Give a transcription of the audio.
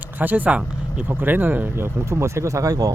사실상 이 포크레인을 공투 뭐 새 거 사가지고.